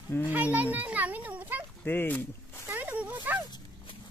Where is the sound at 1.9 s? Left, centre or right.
Left.